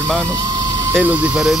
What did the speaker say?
Hermanos en los diferentes.